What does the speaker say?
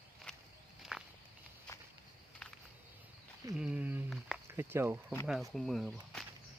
เขาเจ้าเข้ามาคู่มื้อบ่